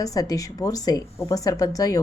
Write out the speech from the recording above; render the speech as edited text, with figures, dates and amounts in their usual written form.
सतीश बोरसे, उपसरपंच.